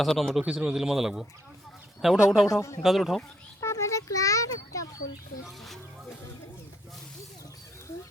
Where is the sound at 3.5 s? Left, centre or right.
Left.